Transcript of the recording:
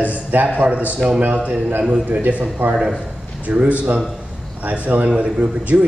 As that part of the snow melted and I moved to a different part of Jerusalem, I fell in with a group of Jewish.